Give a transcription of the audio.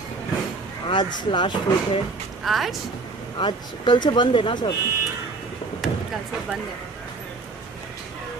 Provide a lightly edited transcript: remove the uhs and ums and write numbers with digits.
आज last shoot है। आज कल से बंद है ना सब? कल से बंद है।